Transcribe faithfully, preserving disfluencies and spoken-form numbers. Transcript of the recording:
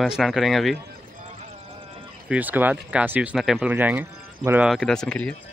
स्नान करेंगे अभी, फिर उसके बाद काशी विश्वनाथ टेम्पल में जाएंगे भोले बाबा के दर्शन के लिए।